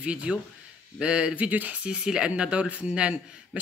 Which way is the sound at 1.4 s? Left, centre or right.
Right.